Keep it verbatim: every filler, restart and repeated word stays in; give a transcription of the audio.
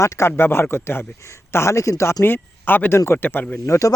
Card ব্যবহার করতে হবে, তাহলে কিন্তু আপনি আবেদন করতে পারবেন, নতুবা।